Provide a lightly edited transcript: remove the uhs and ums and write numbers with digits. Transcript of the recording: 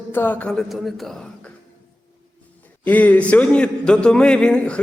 Так, але то не так. І сьогодні до Томи він.